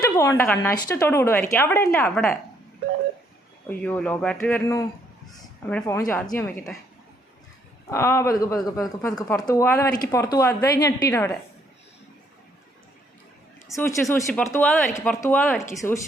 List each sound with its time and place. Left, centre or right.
0.0 s speech: centre
3.7 s speech: centre
7.9 s speech: centre
14.1 s speech: centre